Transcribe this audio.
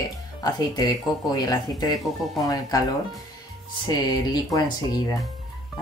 Aceite de coco, y el aceite de coco con el calor se licua enseguida.